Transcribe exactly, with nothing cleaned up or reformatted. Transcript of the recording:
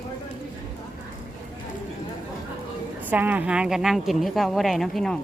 สั่งอาหารก็นั่งกินคือเก่าบ่ได้เนาะพี่น้อง